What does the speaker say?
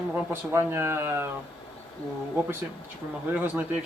Вам посилання у описі, щоб ви могли його знайти.